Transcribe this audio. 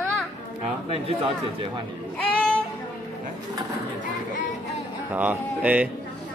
好，那你去找姐姐换礼物。来，你也抽一个。好，A。